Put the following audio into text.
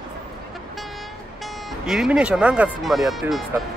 イルミネーション何月までやってるんですか？